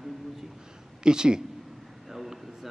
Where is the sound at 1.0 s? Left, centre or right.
Centre.